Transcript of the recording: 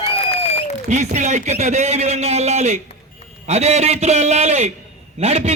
బీసీల ఐక్యత అదే విధంగా వెళ్ళాలి, అదే రీతిలో వెళ్ళాలి. నడిపి.